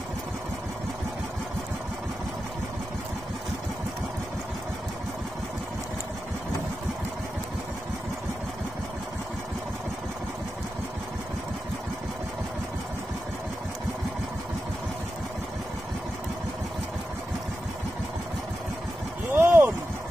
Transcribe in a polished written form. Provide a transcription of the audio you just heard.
Yun.